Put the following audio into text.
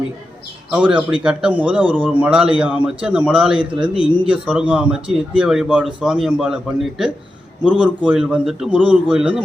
அவர் அப்படி கட்டும் போது அவர் ஒரு மடாலயம் அமைச்சு அந்த மடாலயத்துலேருந்து இங்கே சுரங்கம் அமைச்சு நித்திய வழிபாடு சுவாமி அம்பாளை பண்ணிவிட்டு முருகர் கோயில் வந்துட்டு முருகர் கோயிலேருந்து.